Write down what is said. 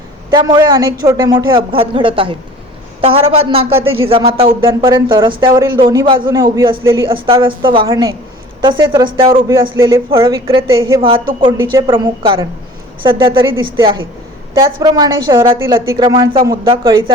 त्यामुळे अनेक छोटे मोठे अपघात घडत आहेत. ताहाराबाद नाका ते जिजामाता उद्यानपर्यंत रस्त्यावरील दोन्ही बाजूने उभी असलेली अस्ताव्यस्त वाहने तसेच रस्त्यावर उभे असलेले फळविक्रेते हे वाहतूक कोंडीचे प्रमुख कारण सध्या तरी दिसते आहे. त्याचप्रमाणे शहरातील अतिक्रमणाचा मुद्दा कळीचा.